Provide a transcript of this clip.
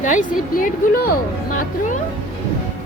guys, এই প্লেটগুলো মাত্র